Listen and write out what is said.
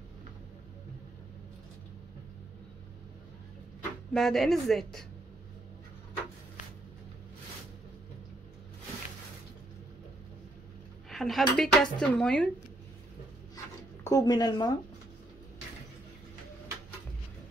بعدين الزيت. حنحبي كاسة المي، كوب من الماء.